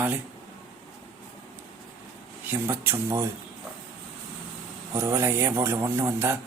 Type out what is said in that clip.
4 89. ஒருவேளை ஏ போர்டில் 1 வந்தால்.